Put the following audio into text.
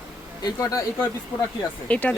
এই কয় পিস প্রোডাক্টই আছে। এটা।